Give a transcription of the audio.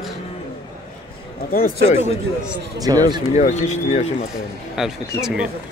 عطونا 26، قلنا لهم 28، شي 28 ما عطاوناش. 1300.